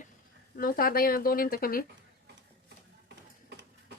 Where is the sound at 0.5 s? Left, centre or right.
Left.